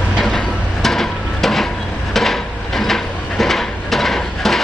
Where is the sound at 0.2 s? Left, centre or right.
Centre.